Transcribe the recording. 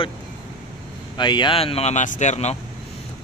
Ayan mga master, no.